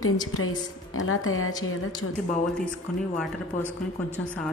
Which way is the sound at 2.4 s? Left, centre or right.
Centre.